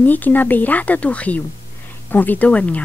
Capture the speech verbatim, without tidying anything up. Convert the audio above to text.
Na beirada do rio. Convidou a minha